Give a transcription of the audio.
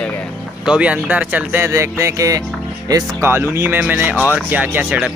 गया। तो अभी अंदर चलते हैं, देखते हैं कि इस कॉलोनी में मैंने और क्या क्या सेटअप।